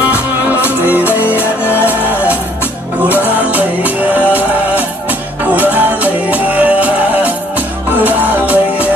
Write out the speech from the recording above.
Naftayda kula hadlaya, kula hadlaya, kula hadlaya.